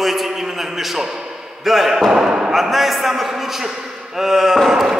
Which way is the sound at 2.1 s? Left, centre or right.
Right.